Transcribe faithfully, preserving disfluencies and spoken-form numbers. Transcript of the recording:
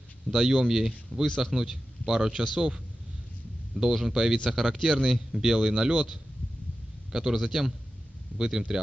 Даем ей высохнуть пару часов. Должен появиться характерный белый налет, который затем вытрем тряпкой.